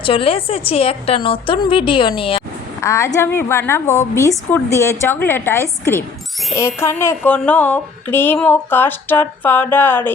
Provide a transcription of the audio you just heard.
চলে এসেছি একটা নতুন ভিডিও নিয়ে। আজ আমি বানাবো বিস্কুট দিয়ে chocolate ice cream. এখানে কোনো ক্রিম ও কাস্টার্ড পাউডার।